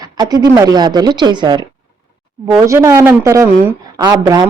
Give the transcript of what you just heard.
అతిథి మర్యాదలు చేశారు. భోజనానంతరం ఆ